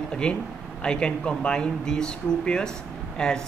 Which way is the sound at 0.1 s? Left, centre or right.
Centre.